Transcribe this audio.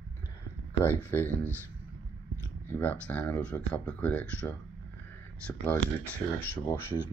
Great fittings. He wraps the handles for a couple of quid extra. Supplies you with two extra washers.